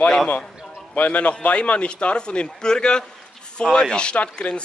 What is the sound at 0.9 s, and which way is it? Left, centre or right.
A man's voice, left.